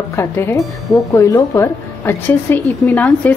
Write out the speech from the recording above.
खाते हैं वो कोयलों पर अच्छे से इत्मीनान से।